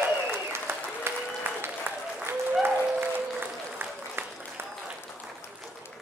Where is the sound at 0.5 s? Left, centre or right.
Right.